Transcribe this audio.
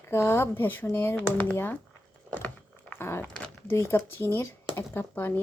Cup বেসনের বুন্দিয়া আর 2 cup চিনির 1 cup পানি।